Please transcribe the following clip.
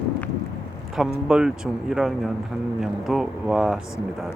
탄벌중 1학년 한 명도 왔습니다.